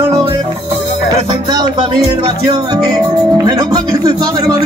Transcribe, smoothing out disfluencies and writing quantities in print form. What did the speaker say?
No lo he presentado y para mí el bastión aquí. Menos mal que se sabe el.